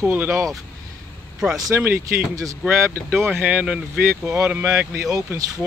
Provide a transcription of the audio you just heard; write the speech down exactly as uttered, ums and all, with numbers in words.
Pull it off. Proximity key can just grab the door handle and the vehicle automatically opens for